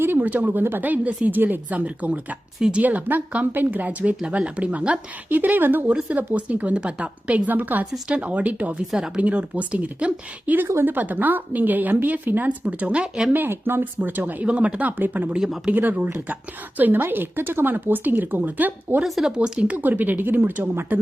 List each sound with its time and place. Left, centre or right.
0.0 s a sound: right
0.3 s speech: right
5.3 s speech: right; by 13.3 s centre
13.3 s a woman's voice: right
19.0 s speech: centre
19.5 s a woman's voice: right